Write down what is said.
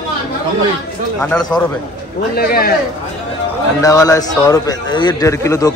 अंडा 100 रुपये, अंडा वाला 100 रुपये। ये 1.5 किलो 2।